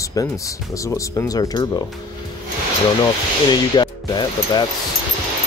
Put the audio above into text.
Spins. This is what spins our turbo. I don't know if any of you got that, but that's